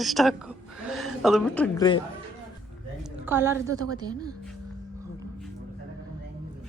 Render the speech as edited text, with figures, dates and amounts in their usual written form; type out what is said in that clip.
Stock. ಅದು ಬಿಟ್ಟರೆ grey. Collar ಇದು ತಗೋತೇನು?